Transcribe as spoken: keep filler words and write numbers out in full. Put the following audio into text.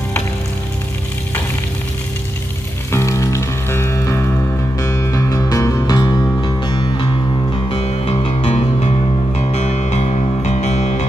(no speech)